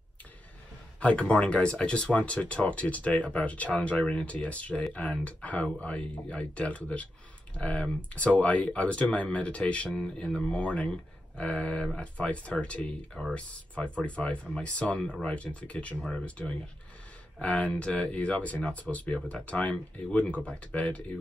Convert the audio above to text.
Hi, good morning, guys. I just want to talk to you today about a challenge I ran into yesterday and how I dealt with it. So I was doing my meditation in the morning at 5:30 or 5:45, and my son arrived into the kitchen where I was doing it. And he's obviously not supposed to be up at that time. He wouldn't go back to bed. He